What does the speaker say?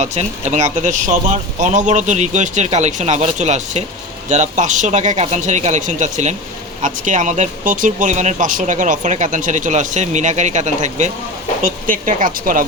আছেন এবং আপনাদের সবার অনবরত রিকোয়েস্টের কালেকশন আবারও চলে আসছে। যারা 500 টাকায় কাতান শাড়ি কালেকশন চাচ্ছিলেন, আজকে আমাদের প্রচুর পরিমাণের 500 টাকার অফারে কাতান শাড়ি চলে আসছে। মিনাকারি কাতান থাকবে, প্রত্যেকটা কাজ করা।